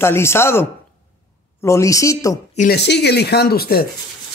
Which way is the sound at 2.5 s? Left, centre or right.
Left.